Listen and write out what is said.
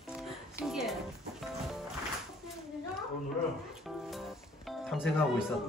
신기해. 탐색하고 있어.